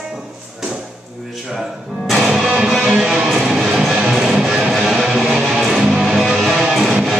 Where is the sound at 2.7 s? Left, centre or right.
Centre.